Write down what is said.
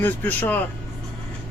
Не спеша.